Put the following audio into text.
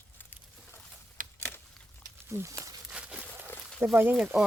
แต่ว่ายังอยากอ่อน